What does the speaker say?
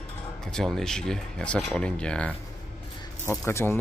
Kotelni eshigi yasab olingan. Hop, kotelni.